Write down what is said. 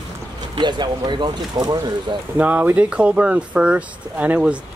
You guys got one more you're going to, Colburn, or is that? No, we did Colburn first, and it was